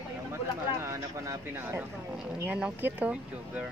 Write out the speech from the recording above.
Masama nga, hanap-hanapin na ano. Ayan, ang cute oh. YouTuber.